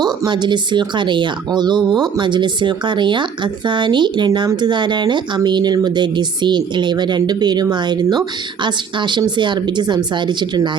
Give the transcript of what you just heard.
മജ്ലിസുൽ ഖറിയ, ഉളുവു മജ്ലിസുൽ ഖറിയ. അസാനി രണ്ടാമത്തേതാരാണ്? അമീനുൽ മുദരിസീൻ അല്ലേ? ഇവ രണ്ടു പേരുമായിരുന്നു ആശംസയർപ്പിച്ച് സംസാരിച്ചിട്ടുണ്ടായിരുന്നത്.